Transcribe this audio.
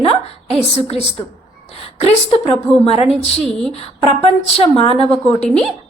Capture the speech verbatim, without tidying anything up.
యేసుక్రీస్తు. క్రీస్తు ప్రభు మరణించి ప్రపంచ మానవ కోటిని.